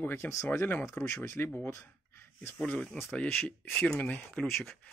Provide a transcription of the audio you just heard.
Либо каким-то самодельным откручивать, либо вот использовать настоящий фирменный ключик.